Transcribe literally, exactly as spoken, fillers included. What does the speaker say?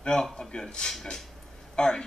No, I'm good. I'm good. All right.